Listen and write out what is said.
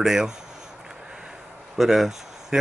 But yeah.